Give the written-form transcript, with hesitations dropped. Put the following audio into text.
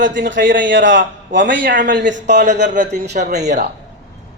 கைரன் யரா வமை யஅமல் மிஸ்கால தர்ரத்தின் ஷர்ரன் யரா.